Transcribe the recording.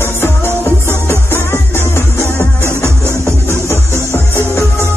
(no speech)